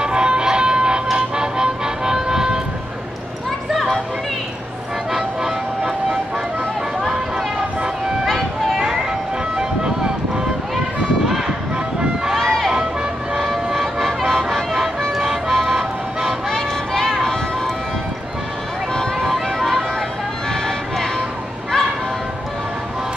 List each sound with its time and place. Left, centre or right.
0.0 s music: right
5.1 s music: centre
9.6 s vehicle: right
11.2 s run: centre
12.4 s run: centre
14.0 s music: centre
15.1 s music: centre
16.5 s vehicle: left
19.3 s music: centre